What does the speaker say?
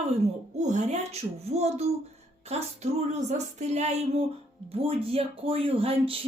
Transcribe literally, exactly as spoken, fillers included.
Ставимо у гарячу воду, каструлю застеляємо будь-якою ганчіркою.